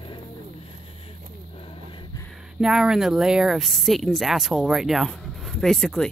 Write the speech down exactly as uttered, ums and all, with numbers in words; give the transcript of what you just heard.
Now we're in the lair of Satan's asshole right now, basically.